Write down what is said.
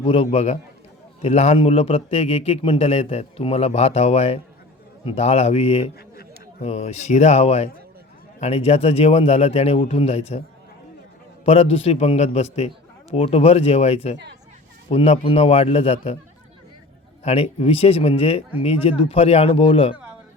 पूर्वक बघा, ते लहान मुलं प्रत्येक एक एक मिनटाला येत आहेत. तुम्हाला भात हवा आहे, डाळ हवी आहे, शिरा हवा आहे. आणि ज्याचं जेवण झालं त्याने उठून जायचं. परत दुसरी पंगत बसते, पोटभर जेवायचं, पुन्हा पुन्हा वाढलं जातं. आणि विशेष म्हणजे मी जे दुपारी अनुभवलं.